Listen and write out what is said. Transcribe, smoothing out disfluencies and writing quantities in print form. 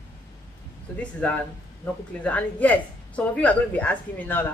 So this is our knuckle cleanser. And yes, some of you are going to be asking me now that,